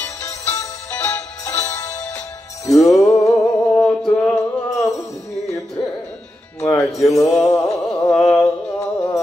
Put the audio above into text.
Κι όταν δείτε να γελάει.